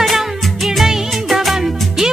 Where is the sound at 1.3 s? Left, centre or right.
Centre.